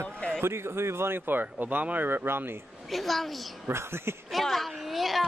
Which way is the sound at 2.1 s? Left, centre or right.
Right.